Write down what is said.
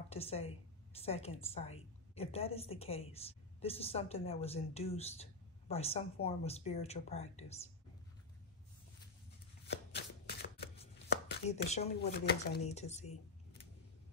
To say second sight. If that is the case, this is something that was induced by some form of spiritual practice. Either show me what it is I need to see.